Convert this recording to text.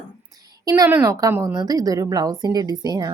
ഇന്ന് നമ്മൾ നോക്കാൻ പോകുന്നത് ഇതൊരു ബ്ലൗസിന്റെ ഡിസൈനാണ്.